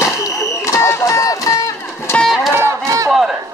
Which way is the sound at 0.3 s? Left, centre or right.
Left.